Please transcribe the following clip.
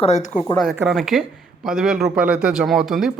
రైతుకు కూడా ఎకరానికి 10,000 రూపాయలు అయితే జమ అవుతుంది.